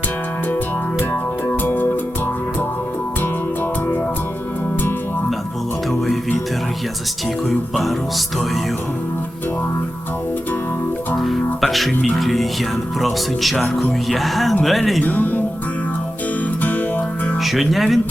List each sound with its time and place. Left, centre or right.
1.5 s music: left
7.5 s speech: centre
11.2 s speech: centre
15.0 s music: left
17.4 s speech: centre